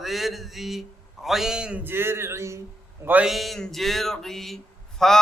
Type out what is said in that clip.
জের জি, আইন জের ই, গাইন জের গি, ফা।